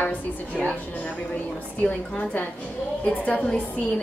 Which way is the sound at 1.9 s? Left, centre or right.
Left.